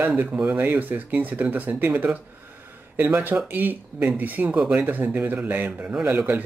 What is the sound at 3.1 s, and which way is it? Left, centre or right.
Speech, right.